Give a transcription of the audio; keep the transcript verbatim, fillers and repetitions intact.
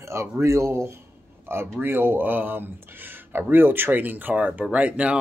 A real, a real, um, a real trading card. But right now,